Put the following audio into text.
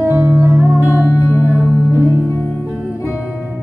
Love can.